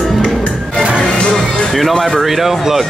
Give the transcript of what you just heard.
You know my burrito? Look.